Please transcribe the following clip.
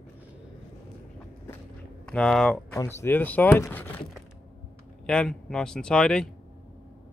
Now onto the other side. Again, nice and tidy.